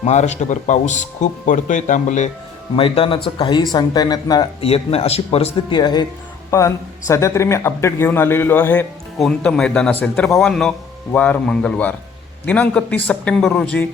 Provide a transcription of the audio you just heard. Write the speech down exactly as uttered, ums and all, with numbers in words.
महाराष्ट्रभर पाऊस खूप पडतोय, त्यामुळे मैदानाचं काही सांगता येत ना येत नाही अशी परिस्थिती आहे. पण सध्या तरी मी अपडेट घेऊन आलेलो आहे कोणतं मैदान असेल तर. भावांनो, वार मंगळवार, दिनांक तीस सप्टेंबर रोजी.